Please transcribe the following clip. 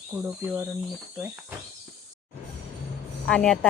उडुपीवरून निघतोय. आणि आता.